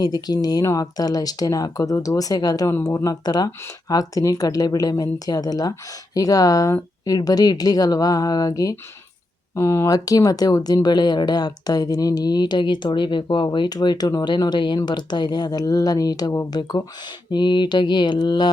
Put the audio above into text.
ಇದಕ್ಕೆ ಇನ್ನೇನು ಹಾಕ್ತಾಯಿಲ್ಲ, ಇಷ್ಟೇ ಹಾಕೋದು. ದೋಸೆಗಾದರೆ ಒಂದು 3-4 ಥರ ಹಾಕ್ತೀನಿ, ಕಡಲೆಬೇಳೆ, ಮೆಂತ್ಯ ಅದೆಲ್ಲ. ಈಗ ಬರೀ ಇಡ್ಲಿಗಲ್ವ, ಹಾಗಾಗಿ ಅಕ್ಕಿ ಮತ್ತು ಉದ್ದಿನಬೇಳೆ ಎರಡೇ ಹಾಕ್ತಾಯಿದ್ದೀನಿ. ನೀಟಾಗಿ ತೊಳಿಬೇಕು. ಆ ವೈಟ್ ವೈಟು ನೊರೆ ನೊರೆ ಏನು ಬರ್ತಾಯಿದೆ ಅದೆಲ್ಲ ನೀಟಾಗಿ ಹೋಗಬೇಕು. ನೀಟಾಗಿ ಎಲ್ಲ.